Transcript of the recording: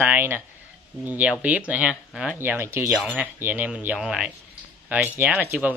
Tay nè, dao bếp này ha. Đó, dao này chưa dọn ha, vậy anh em mình dọn lại. Rồi giá là chưa bao.